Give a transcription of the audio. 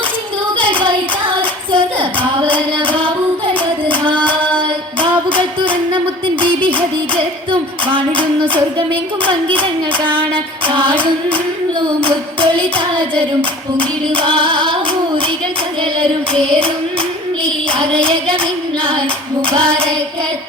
ചിന്തുകൾ വൈത്താൽ സ്വർഗ പാവന ബാബുകൾ വധുഹാൽ. ബാബുകൾ തുറന്ന മുത്തിൻ ബീബി ഹദീജത്തും വാണിടുന്നു സ്വർഗമെങ്കും പങ്കിതങ്ങൾ കാണാൻ. കാണുന്നു മുത്തൊളി താജരും പൊങ്കിടുവാ ഹൂറികൾ സകലരും പേരും ഈ അരയകമിന്നായി മുബാരകത്തായി.